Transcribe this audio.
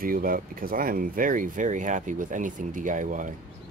About because I am very, very happy with anything DIY.